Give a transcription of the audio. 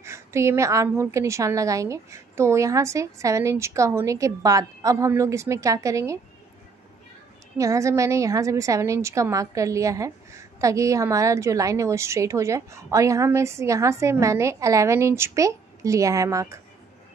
तो ये मैं आर्म होल के निशान लगाएंगे। तो यहाँ से 7 इंच का होने के बाद अब हम लोग इसमें क्या करेंगे, यहाँ से मैंने यहाँ से भी 7 इंच का मार्क कर लिया है ताकि हमारा जो लाइन है वो स्ट्रेट हो जाए। और यहाँ से मैंने 11 इंच पे लिया है मार्क।